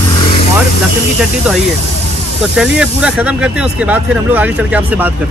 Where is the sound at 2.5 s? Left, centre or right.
Centre.